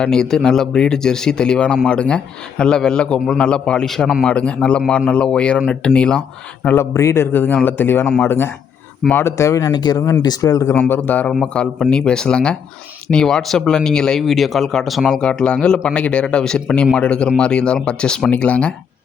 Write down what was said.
நேற்று நல்ல breed Jersey தெளிவான மாடுங்க. நல்ல வெள்ளை கொம்பு, நல்லா பாலிஷான மாடுங்க. நல்ல மாடு, நல்ல உயரம், நெட்டு நீளம், நல்ல ப்ரீடு இருக்குதுங்க. நல்ல தெளிவான மாடுங்க. மாடு தேவைன்னு நினைக்கிறவங்க டிஸ்பிளேல இருக்கிற நம்பருக்கு தாராளமாக கால் பண்ணி பேசலாங்க. நீங்கள் வாட்ஸ்அப்பில் நீங்கள் live video call காட்ட சொன்னாலும் காட்டலாங்க. இல்லை பண்ணைக்கு டேரெக்டாக விசிட் பண்ணி மாடு எடுக்கிற மாதிரி இருந்தாலும் பர்ச்சேஸ் பண்ணிக்கலாங்க.